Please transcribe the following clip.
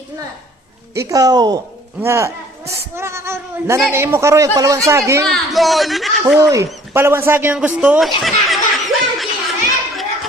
Ikaw nga, nano ni imo karuyag, palawan saging? Lol. Hoy, palawan saging ang gusto?